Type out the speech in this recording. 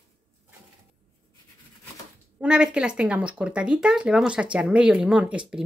Una vez que las tengamos cortaditas, le vamos a echar medio limón exprimido.